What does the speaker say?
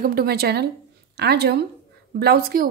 Welcome to my channel. आज हम blouse के